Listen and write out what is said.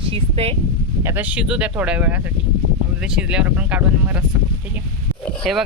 शिजते आता, शिजू द्या थोड्या वेळासाठी. मग ते शिजल्यावर आपण काढून मग रस्सा करू, ठीक आहे. हे बघा.